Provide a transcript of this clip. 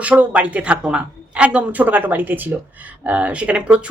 সড়ো বাড়িতে থাকতো না, একদম ছোটোখাটো বাড়িতে ছিল। সেখানে প্রচুর।